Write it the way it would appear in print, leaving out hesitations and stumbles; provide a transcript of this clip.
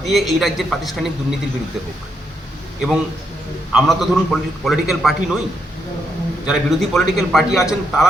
দিয়ে এই রাজ্যের প্রাতিষ্ঠানিক দুর্নীতির বিরুদ্ধে হোক। এবং আমরা তো ধরুন পলিটিক্যাল পার্টি নই, যারা বিরোধী পলিটিক্যাল পার্টি আছেন তারা।